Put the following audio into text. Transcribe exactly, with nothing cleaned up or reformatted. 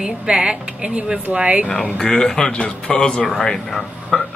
Back, and he was like, I'm good. I'm just puzzled right now.